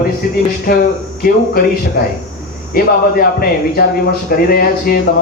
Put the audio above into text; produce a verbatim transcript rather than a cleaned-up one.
પરિસ્થિતિ કેવું કરી શકાય એ બાબતે આપણે વિચાર વિમર્શ કરી રહ્યા છીએ. તમા.